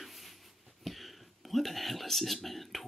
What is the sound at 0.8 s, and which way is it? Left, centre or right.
Speech, centre.